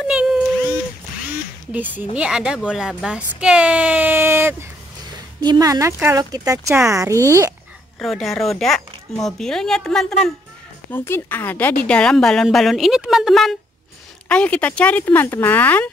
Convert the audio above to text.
Kuning. Di sini ada bola basket. Gimana kalau kita cari roda-roda mobilnya, teman-teman? Mungkin ada di dalam balon-balon ini, teman-teman. Ayo kita cari, teman-teman.